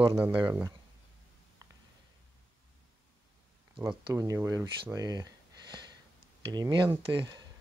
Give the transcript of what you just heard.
Наверное. Латуневые ручные элементы.